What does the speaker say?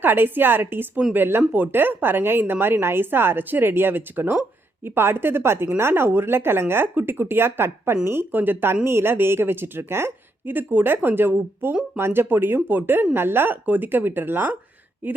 கடைசியாக அரை டீஸ்பூன் வெல்லம் போட்டு பாருங்கள், இந்த மாதிரி நைஸாக அரைச்சி ரெடியாக வச்சுக்கணும். இப்போ அடுத்தது பார்த்திங்கன்னா நான் உருளைக்கிழங்க குட்டி குட்டியாக கட் பண்ணி கொஞ்சம் தண்ணியில் வேக வச்சிட்ருக்கேன். இது கூட கொஞ்சம் உப்பும் மஞ்சள் பொடியும் போட்டு நல்லா கொதிக்க விட்டுடலாம். இது.